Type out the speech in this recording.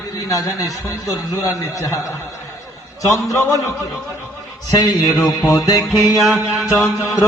কি না জানে সুন্দর নুরানি চেহারা, চন্দ্র লুকিয়ে। সেই রূপ দেখিয়া চন্দ্র।